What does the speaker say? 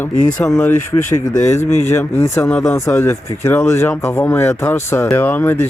İnsanları hiçbir şekilde ezmeyeceğim. İnsanlardan sadece fikir alacağım. Kafama yatarsa devam edeceğim.